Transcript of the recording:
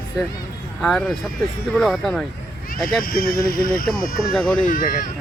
আর সবচেয়ে শুধু বলে কথা নয়, এটা বিনোদনের জন্য একটা মোক্ষম জায়গা হলো এই জায়গাটা।